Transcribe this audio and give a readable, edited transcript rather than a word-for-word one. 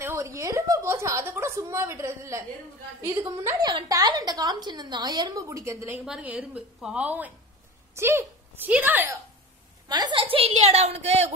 ஒரு எறும்பு போச்சு, அதை கூட சும்மா விடுறது இல்ல. இதுக்கு முன்னாடி அவன் டேலண்ட காமிச்சுன்னு இருந்தான் எறும்பு பிடிக்கிறதுல. இங்க பாருங்க எறும்பு, பாவம். சீ சீரா, மனசாட்சியே இல்லையாடா உனக்கு?